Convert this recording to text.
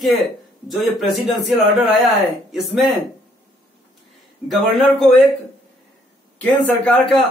के जो ये प्रेसिडेंशियल ऑर्डर आया है, इसमें गवर्नर को एक केंद्र सरकार का।